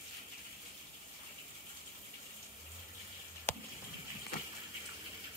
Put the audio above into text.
(no speech)